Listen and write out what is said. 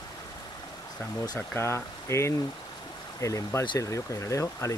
Estamos acá en el embalse del río Cañaveralejo, a la